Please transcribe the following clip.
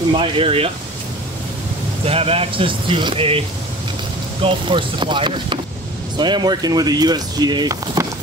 In my area to have access to a golf course supplier. So I am working with a USGA.